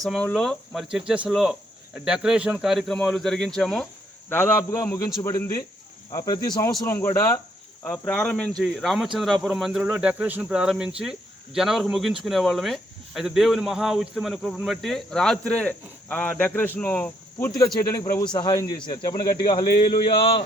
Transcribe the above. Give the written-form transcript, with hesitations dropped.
సమయంలో మరి చర్చెస్లో డెకరేషన్ కార్యక్రమాలు జరిగించాము. దాదాపుగా ముగించబడింది. ప్రతి సంవత్సరం కూడా ప్రారంభించి రామచంద్రాపురం మందిరంలో డెకరేషన్ ప్రారంభించి జనవరికి ముగించుకునే వాళ్ళమే. అయితే దేవుని మహా ఉచితమైన కృపను బట్టి రాత్రే ఆ డెకరేషన్ పూర్తిగా చేయడానికి ప్రభు సహాయం చేశారు. చెప్పండి గట్టిగా హల్లెలూయా.